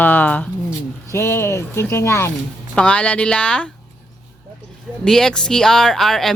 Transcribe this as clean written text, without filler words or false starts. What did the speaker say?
Si Kinsingan. Pangalan nila? DXKR.